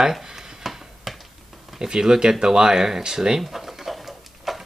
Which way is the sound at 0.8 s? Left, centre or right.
Centre.